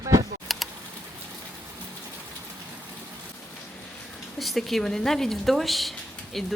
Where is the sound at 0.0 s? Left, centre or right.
Right.